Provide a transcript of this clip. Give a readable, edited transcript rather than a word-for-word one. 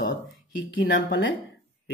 C কি নাম পালে?